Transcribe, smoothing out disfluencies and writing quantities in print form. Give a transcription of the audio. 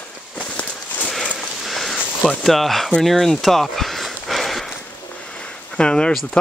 But we're nearing the top. And there's the top.